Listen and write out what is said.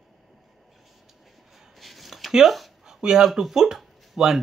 Here we have to put 1.